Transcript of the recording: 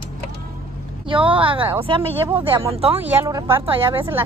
Yo, o sea, me llevo de a montón y ya lo reparto allá. A veces la